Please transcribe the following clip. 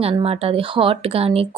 అనమాట. అది హాట్ కానీ.